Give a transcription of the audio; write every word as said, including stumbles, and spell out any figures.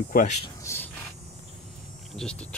Questions. And just to